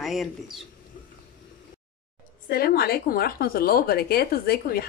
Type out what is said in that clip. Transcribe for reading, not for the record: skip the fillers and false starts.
معايا الفيديو. السلام عليكم ورحمة الله وبركاته. ازيكم يا